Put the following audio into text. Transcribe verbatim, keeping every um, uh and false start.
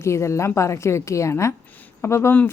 ഇതെല്ലാം പറക്കി വെക്കുകയാണ്. അപ്പോൾ ഇപ്പം.